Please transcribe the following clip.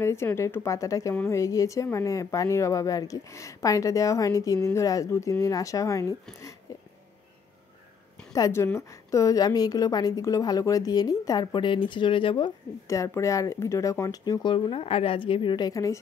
দেখছেন ওটা একটু পাতাটা কেমন হয়ে গিয়েছে, মানে পানির অভাবে আর কি, পানিটা দেওয়া হয়নি 3 দিন ধরে, 2-3 দিন আসা হয়নি তার জন্য। তো আমি এগুলো পানিগুলো ভালো করে দিয়ে নিই, তারপরে নিচে চলে যাব, তারপরে আর ভিডিওটা কন্টিনিউ করবো না। আর আজকের ভিডিওটা এখানেই।